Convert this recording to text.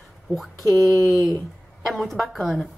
Porque é muito bacana.